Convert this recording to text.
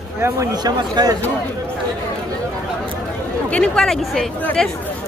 এয়া মই নিচা মাছ খাই আছো। কেনেকুৱা লাগিছে টেষ্ট?